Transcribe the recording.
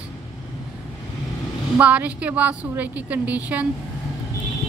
बारिश के बाद सूरज की कंडीशन।